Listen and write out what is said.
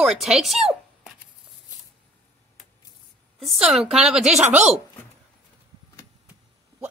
Where it takes you? This is some kind of a deja vu.